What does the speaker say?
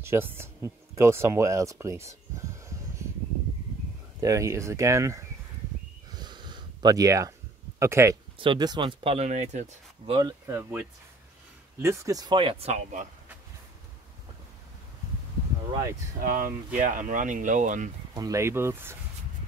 Just go somewhere else, please. There he is again. But yeah. Okay, so this one's pollinated with Liskes Feuerzauber. Alright, yeah, I'm running low on labels.